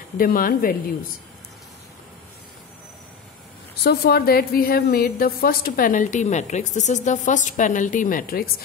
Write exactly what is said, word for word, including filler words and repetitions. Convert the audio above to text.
demand values. So for that we have made the first penalty matrix. This is the first penalty matrix.